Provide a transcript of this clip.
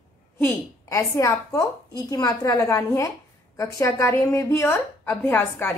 ही। ऐसे आपको ई की मात्रा लगानी है कक्षा कार्य में भी और अभ्यास कार्य।